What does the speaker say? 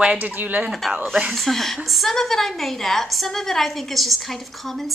Where did you learn about all this? Some of it I made up. Some of it I think is just kind of common